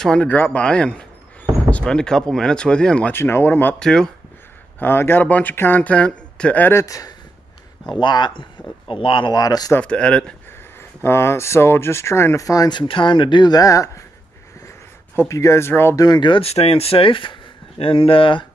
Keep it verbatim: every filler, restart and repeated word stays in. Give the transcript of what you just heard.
Wanted to drop by and spend a couple minutes with you and let you know what I'm up to. I uh, got a bunch of content to edit. A lot, a lot, a lot of stuff to edit. Uh, so just trying to find some time to do that. Hope you guys are all doing good, staying safe, and uh,